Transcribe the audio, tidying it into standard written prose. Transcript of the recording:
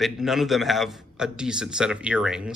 None of them have a decent set of earrings.